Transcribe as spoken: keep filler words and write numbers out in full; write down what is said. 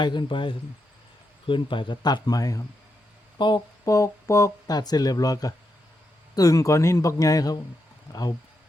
ขึ้นไปครับ ขึ้นไปก็ตัดไม้ครับ ปอกปอกปอกตัดเสร็จเรียบร้อยก็ กึ่งก้อนหินบักใหญ่ครับ เอา